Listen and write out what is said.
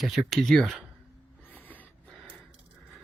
Geçip gidiyor.